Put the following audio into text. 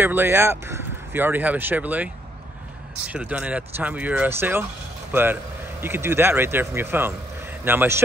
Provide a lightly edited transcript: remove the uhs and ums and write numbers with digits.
Chevrolet app. If you already have a Chevrolet, should have done it at the time of your sale, but you could do that right there from your phone. Now my